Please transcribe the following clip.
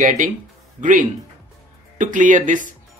Getting green. To clear this